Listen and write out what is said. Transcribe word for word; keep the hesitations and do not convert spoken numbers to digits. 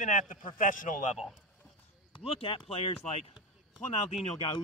Even at the professional level, look at players like Ronaldinho Gaúcho.